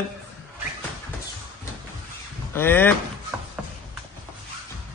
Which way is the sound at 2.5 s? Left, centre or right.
Centre.